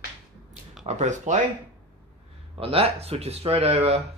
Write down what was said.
I press play on that, switches straight over.